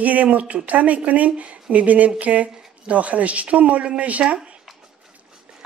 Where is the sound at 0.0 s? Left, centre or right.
Right.